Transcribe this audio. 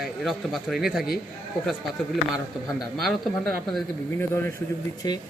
রত্ন পাথর এনে থাকি। পোখরাজ পাথরগুলি মা রত্ন ভান্ডার। মা রত্ন ভান্ডার আপনাদেরকে বিভিন্ন ধরনের সুযোগ দিচ্ছে।